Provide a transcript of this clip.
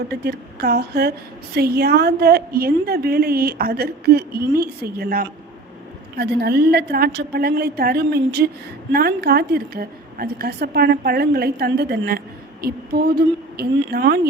தோட்டத்திற்காக செய்யாத எந்த வேலையை அதற்கு இனி செய்யலாம்? அது நல்ல திராட்சை பழங்களை தரும் என்று நான் காத்திருக்க, அது கசப்பான பழங்களை தந்ததென்ன? இப்போதும் நான்.